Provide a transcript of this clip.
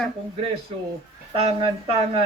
Kongreso, tangan-tangan.